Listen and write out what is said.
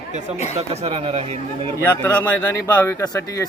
त्याचा मुद्दा कसा राहणार आहे नगरपालिकेने? यात्रा मैदानी भाविकासाठी.